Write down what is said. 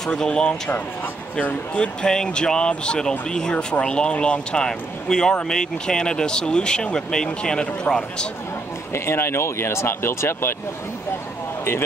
For the long term. They're good paying jobs that'll be here for a long, long time. We are a made in Canada solution with made in Canada products. And I know, again, it's not built yet, but if